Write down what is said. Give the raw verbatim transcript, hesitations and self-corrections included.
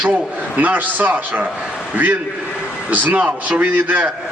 Йшов наш Саша. Він знав, що він іде.